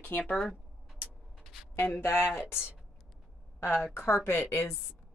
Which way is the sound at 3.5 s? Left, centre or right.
Left.